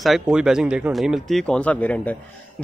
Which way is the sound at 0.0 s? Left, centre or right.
Centre.